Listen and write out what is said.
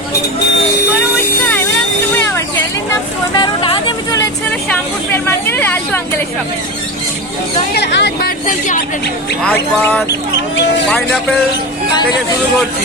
নমস্কার, আমি নাম সুময়, আমার চ্যানেলের নাম সুময় রোড। আজ আমি চলে এসেছি হলো শ্যামপুর পেয়ার মার্কেটের লালটু আঙ্কেলের শপে। তো আঙ্কেল, আজ বার্ডসের কি আপডেট? আজ পাইনাপেল থেকে শুরু করছি।